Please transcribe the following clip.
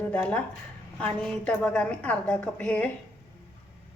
दुधाला. आणि इथं बघा, मी अर्धा कप हे.